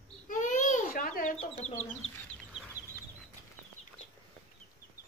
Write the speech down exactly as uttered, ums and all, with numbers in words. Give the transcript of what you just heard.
शाह जाए तो।